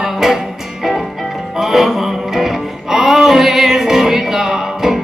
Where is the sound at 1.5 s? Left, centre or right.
Centre.